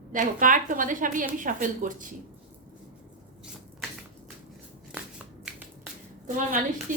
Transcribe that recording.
দেখো কার্ড তোমাদের সামনেই আমি শাফেল করছি। তোমার মানুষটি।